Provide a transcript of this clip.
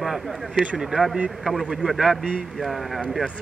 Kesho ni dabi, kama unavyojua dabi ya Mbeya.